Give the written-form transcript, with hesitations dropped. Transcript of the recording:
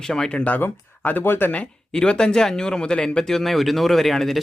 ആവശ്യമായിട്ടുണ്ടാകും. അതുപോലെ തന്നെ 25,500 മുതൽ 81,100 വരെയാണ് ഇതിന്റെ.